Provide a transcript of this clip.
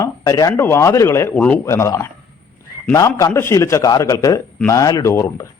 രണ്ട് വാതിലുകളെ ഉള്ളൂ എന്നതാണ്. നാം കണ്ടു ശീലിച്ച കാറുകൾക്ക് 4 ഡോറുണ്ട്.